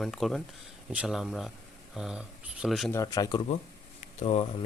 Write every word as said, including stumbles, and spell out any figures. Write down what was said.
করবেন, ইনশাল্লাহ আমরা সলিউশন দেওয়ার ট্রাই করব। তো আমি।